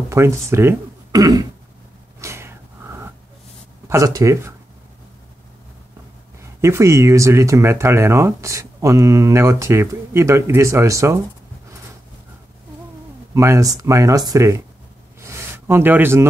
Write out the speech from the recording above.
0.3 positive. If we use lithium metal anode on negative, it is also minus 3. There is no